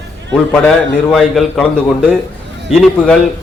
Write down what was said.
உள்பட நிர்வாகிகள் கலந்து கொண்டு இனிப்புகள்.